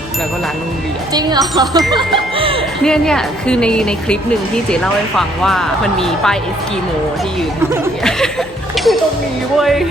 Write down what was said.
แล้วก็ร้านโรงเรียน จริงเหรอ เนี่ยคือในคลิปหนึ่งที่เจ๊เล่าให้ฟังว่ามันมีป้ายเอสกิโมที่ยืนทำอย่างเงี้ย คือตรงนี้เว้ย